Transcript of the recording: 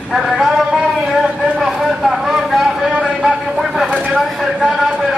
Te regalo móviles, tengo ofertas locas, soy una imagen muy profesional y cercana, pero